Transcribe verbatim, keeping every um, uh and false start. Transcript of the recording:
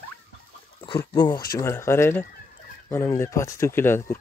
Kurk bo'lmoqchi, mana qaranglar. Mana bunday pati to'kiladi kurk.